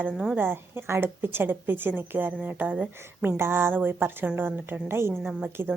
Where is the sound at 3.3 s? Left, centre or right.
Right.